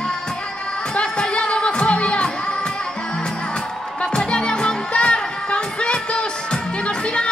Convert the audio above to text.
Basta ya de homofobia. Basta ya de aguantar panfletos que nos tiran.